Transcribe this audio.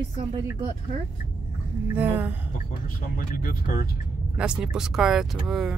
Somebody got hurt? Да. Ну, похоже, somebody got hurt. Нас не пускают в.